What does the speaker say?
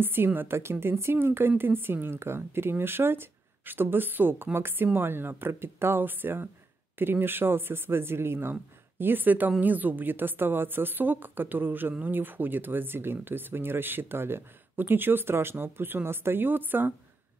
Интенсивно, так интенсивненько, интенсивненько перемешать, чтобы сок максимально пропитался, перемешался с вазелином. Если там внизу будет оставаться сок, который уже не входит в вазелин, то есть вы не рассчитали, вот ничего страшного, пусть он остается.